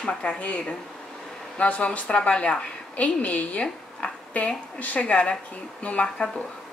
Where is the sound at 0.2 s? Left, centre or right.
Left.